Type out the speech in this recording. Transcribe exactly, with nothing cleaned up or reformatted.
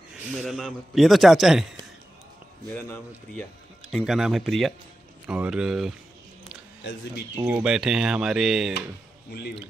मेरा नाम है ये तो चाचा है। मेरा नाम है प्रिया। इनका नाम है प्रिया और L G B T वो बैठे हैं हमारे मुल्ली भैया।